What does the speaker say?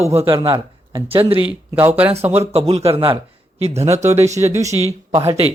उभं करणार आणि चंद्री गावकऱ्यांसमोर कबूल करणार की धनत्रयोदशीच्या दिवशी पहाटे.